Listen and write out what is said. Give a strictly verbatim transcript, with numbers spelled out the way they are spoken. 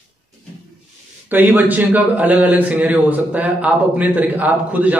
कई बच्चे का अलग अलग सिनेरियो हो सकता है। आप अपने तरीके आप खुद।